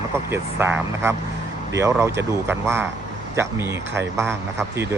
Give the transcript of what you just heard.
แล้วก็เกต3นะครับ เดี๋ยวเราจะดูกันว่าจะมีใครบ้างนะครับที่เดิน